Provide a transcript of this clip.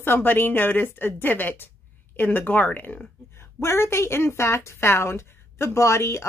Somebody noticed a divot in the garden, where they in fact found the body